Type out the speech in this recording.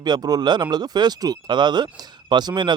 அப்ரூவலில் நம்மளுக்கு ஃபேஸ் 2, அதாவது பசுமை நகர்.